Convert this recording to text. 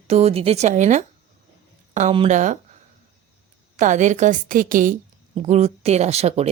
দিতে চায় না, আমরা তাদের কাছ থেকেই গুরুত্বের আশা করে।